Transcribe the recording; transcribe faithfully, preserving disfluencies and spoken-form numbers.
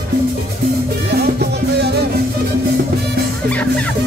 Mejor una botella, a ver.